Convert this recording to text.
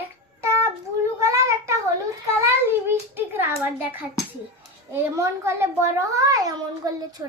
একটা blue colour, একটা হলুদ colour lipstick rubber দেখাচ্ছি। এমন করলে বড় হয়, এমন করলে ছোট।